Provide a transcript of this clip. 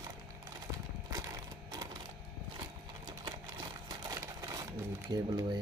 ఇది కేబుల్.